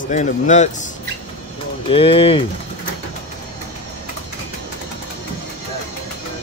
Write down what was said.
Stand up nuts. Yeah.